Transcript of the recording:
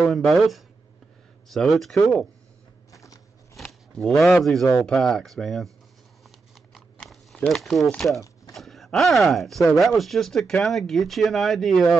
In both. So it's cool. Love these old packs, man. Just cool stuff. All right, so that was just to kind of get you an idea